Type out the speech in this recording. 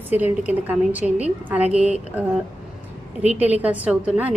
Serial కింద comment చేయండి. అలాగే రీటెలికాస్ట్ అవుతున్న.